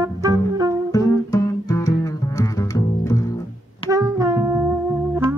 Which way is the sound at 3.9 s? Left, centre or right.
Centre.